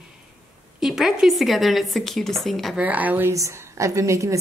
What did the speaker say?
Eat breakfast together, and it's the cutest thing ever. I've been making this.